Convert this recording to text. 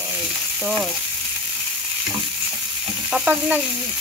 Soy sauce. Kapag